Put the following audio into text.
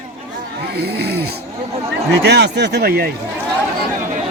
এটা আস্তে আস্তে ভাইয়া আইছে।